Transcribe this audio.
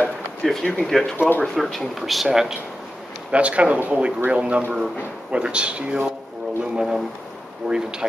If you can get 12 or 13%, that's kind of the holy grail number, whether it's steel or aluminum or even titanium.